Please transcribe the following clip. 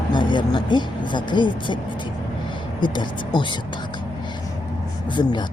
Навірно, і закриється і вітерцем. Ось отак. Земля.